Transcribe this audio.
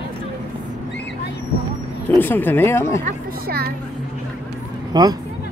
Doing something here, aren't they? Huh?